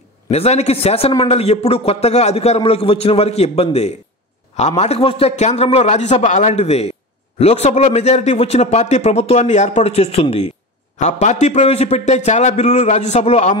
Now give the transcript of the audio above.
నిజానికి శాసనమండలి ఎప్పుడూ కొత్తగా అధికారంలోకి వచ్చిన వారికి ఇబ్బందే. ఆ మాటకు వస్తే కేంద్రంలో రాజ్యసభ అలాంటిదే. లోక్సభలో మెజారిటీ వచ్చిన పార్టీ ప్రభుత్వాన్ని ఏర్పాటు చేస్తుంది. ఆ పార్టీ ప్రవేశపెట్టే చాలా బిల్లులు రాజ్యసభలో.